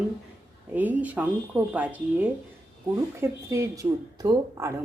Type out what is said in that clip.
এই শঙ্খ বাজিয়ে কুরুক্ষেত্রের যুদ্ধ আরম্ভ।